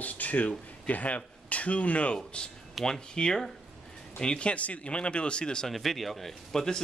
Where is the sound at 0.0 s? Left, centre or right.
Left.